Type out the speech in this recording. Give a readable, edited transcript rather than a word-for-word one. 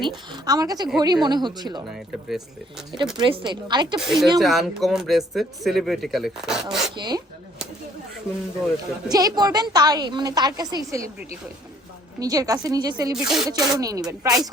আমার কাছে ঘড়ি মনে হচ্ছিল। না, এটা ব্রেসলেট। এটা ব্রেসলেট, আরেকটা প্রিমিয়াম। এটা হচ্ছে uncommon bracelet, celebrity collection. ওকে। সুন্দর একটা। যেই পরবেন তার মানে তার কাছেই সেলিব্রিটি হয়ে যাবেন। নিজের কাছে নিজের সেলিব্রিটি হতে চলো, নিয়ে নেবেন। প্রাইস।